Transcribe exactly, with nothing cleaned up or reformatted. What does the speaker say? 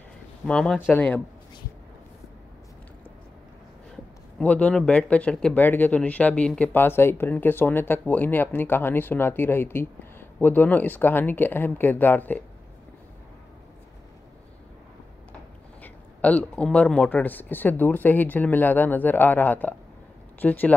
मामा, चलें अब? वो दोनों बेड पर चढ़ के बैठ गए तो निशा भी इनके पास आई। फिर इनके सोने तक वो इन्हें अपनी कहानी सुनाती रही थी। वो दोनों इस कहानी के अहम किरदार थे। अल उमर मोटर्स इसे दूर से ही झिलमिलाता नज़र आ रहा था। चिलचिलाता।